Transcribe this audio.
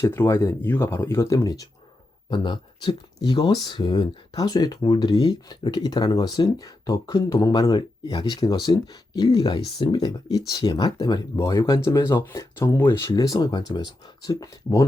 들어와야 되는 이유가 바로 이것 때문이죠. 맞나? 즉 이것은 다수의 동물들이 이렇게 있다라는 것은 더 큰 도망 반응을 야기시키는 것은 일리가 있습니다. 이치에 맞다 이 말이에요. 뭐의 관점에서? 정보의 신뢰성의 관점에서. 즉 뭐는